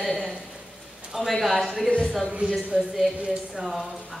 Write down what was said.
Oh my gosh, look at the selfie he just posted. He is so hot.